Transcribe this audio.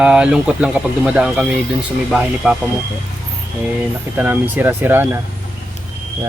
Lungkot lang kapag dumadaan kami dun sa may bahay ni Papa mo. Eh, nakita namin sira-sira na.